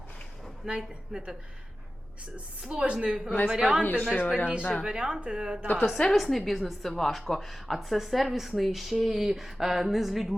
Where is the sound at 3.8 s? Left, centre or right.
Left.